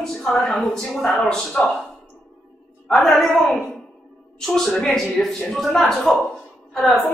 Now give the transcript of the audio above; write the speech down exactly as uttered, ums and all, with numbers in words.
值抗拉强度几乎达到了十兆帕。而在裂缝初始的面积显著增大之后，它的峰。